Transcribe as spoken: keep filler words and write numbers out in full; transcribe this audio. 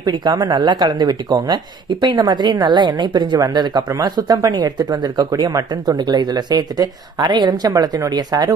பிடிக்காம நல்லா கலந்து விட்டுக்கோங்க. இப்போ இந்த மாதிரி நல்லா எண்ணெய் பிரிஞ்சு வந்ததுக்கு அப்புறமா சுத்தம் பண்ணி எடுத்துட்டு வந்திருக்கக்கூடிய மட்டன் துண்டுகளை இதுல சேர்த்துட்டு அரை எலுமிச்சம்பழத்தினுடைய சாறு.